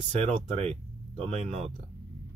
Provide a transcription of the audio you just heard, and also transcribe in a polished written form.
03. Tomen nota.